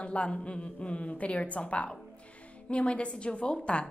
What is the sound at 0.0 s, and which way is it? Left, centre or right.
A woman's voice, left.